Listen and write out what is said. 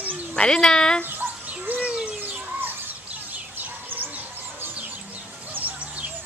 Marina.